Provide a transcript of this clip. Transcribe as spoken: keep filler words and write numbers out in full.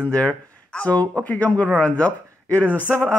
In there. So, okay, I'm gonna round it up. It is a seven out.